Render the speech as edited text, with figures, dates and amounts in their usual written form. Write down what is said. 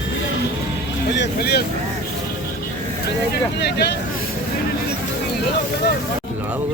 লড়াবো।